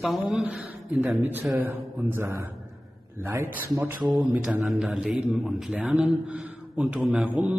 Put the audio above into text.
Baum, in der Mitte unser Leitmotto Miteinander leben und lernen und drumherum.